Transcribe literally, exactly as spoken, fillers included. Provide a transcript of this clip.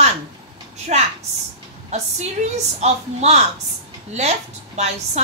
One. Tracks. A series of marks left by